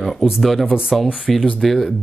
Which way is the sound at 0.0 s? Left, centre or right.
Centre.